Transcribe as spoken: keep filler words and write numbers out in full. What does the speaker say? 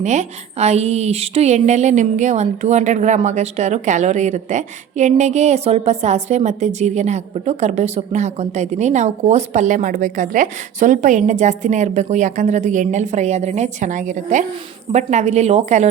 ಈ ಇಷ್ಟು ಎಣ್ಣೆಲೇ ನಿಮಗೆ ಒಂದು two hundred gram ಆಗೋಷ್ಟಾದ್ರು calorie ಇರುತ್ತೆ. ಎಣ್ಣೆಗೆ ಸ್ವಲ್ಪ ಸಾಸಿವೆ ಮತ್ತು ಜೀರಿಗೆನ ಹಾಕ್ಬಿಟ್ಟು ಕರ್ಬೇವು ಸೊಪ್ಪನ್ನ ಹಾಕ್ಕೊತಾ ಇದ್ದೀನಿ. ನಾವು ಕೋಸು ಪಲ್ಯ ಮಾಡಬೇಕಾದ್ರೆ ಸ್ವಲ್ಪ ಎಣ್ಣೆ ಜಾಸ್ತಿನೇ ಇರಬೇಕು, ಯಾಕಂದರೆ ಅದು ಎಣ್ಣೆಲಿ ಫ್ರೈ ಆದ್ರೇ ಚೆನ್ನಾಗಿರುತ್ತೆ. ಬಟ್ ನಾವಿಲ್ಲಿ ಲೋ ಕ್ಯಾಲೋರಿ.